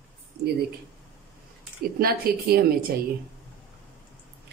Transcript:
ये देखिए, इतना ठीक ही हमें चाहिए।